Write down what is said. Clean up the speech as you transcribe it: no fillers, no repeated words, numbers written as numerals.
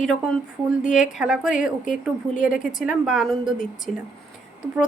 রকম ফুল দিয়ে খেলা করে ওকে একটু ভুলিয়ে রেখেছিলাম বা আনন্দ দিচ্ছিলাম। তো।